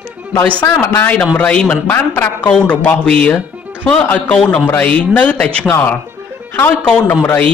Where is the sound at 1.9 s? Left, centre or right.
Left.